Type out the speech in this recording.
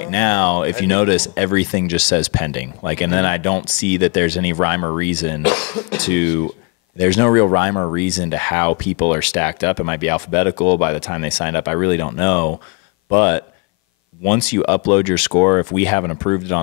Now, if you notice, everything just says pending. Like, and then I don't see that there's any rhyme or reason to, there's no real rhyme or reason to how people are stacked up. It might be alphabetical by the time they signed up. I really don't know. But once you upload your score, if we haven't approved it on